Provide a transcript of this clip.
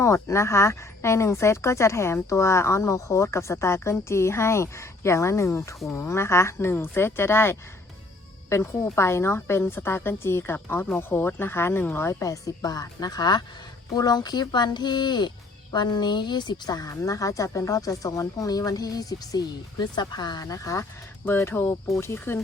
หมดนะคะ ใน 1 เซตก็จะแถมตัวออสโมโคสกับสตาร์เกิลจีให้อย่างละ 1 ถุงนะคะ 1 เซตจะได้ เป็นคู่ไปเนาะเป็นสตาร์เกิลจีกับออสโมโคสนะคะ 180 บาทนะคะ ปูลงคลิปวันนี้ 23 นะคะ จะเป็นรอบจัดส่งวันพรุ่งนี้วันที่ 24 พฤษภานะคะ เบอร์โทรปูที่ขึ้น